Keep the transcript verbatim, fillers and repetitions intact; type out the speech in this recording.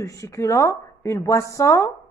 Succulent, une boisson.